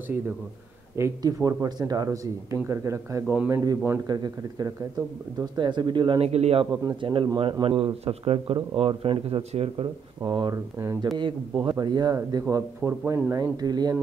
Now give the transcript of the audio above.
देखो 84% ROC करके रखा है, गवर्नमेंट भी बॉन्ड करके खरीद के रखा है। तो दोस्तों ऐसे वीडियो लाने के लिए आप अपना चैनल सब्सक्राइब करो और फ्रेंड के साथ शेयर करो। और जब एक बहुत बढ़िया देखो अब 4.9 ट्रिलियन।